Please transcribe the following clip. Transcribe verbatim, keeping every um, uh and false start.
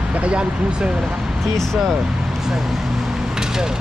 จักรยาน cruiser นะครับ ทีเซอร์ เซอร์ cruiser.